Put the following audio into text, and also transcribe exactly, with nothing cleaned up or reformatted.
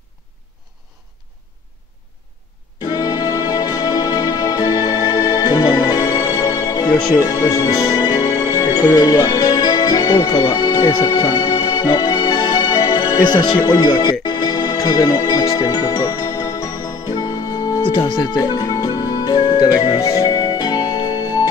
こんばんは、吉尾よしです。今宵は大川栄策さんの「江差追分風の街」という曲を歌わせていただきます。